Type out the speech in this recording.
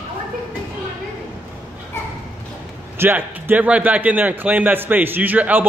Jack, get right back in there and claim that space. Use your elbow.